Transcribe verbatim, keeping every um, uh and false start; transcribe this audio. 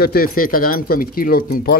Kötőféke, de nem tudom, itt killódtunk.